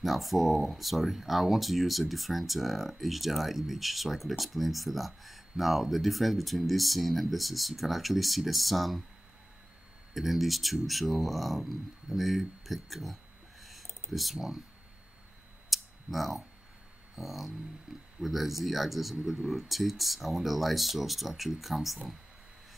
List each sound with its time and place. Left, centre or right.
0.0 s speech: centre
10.1 s speech: centre
15.7 s a sound: centre
17.1 s speech: centre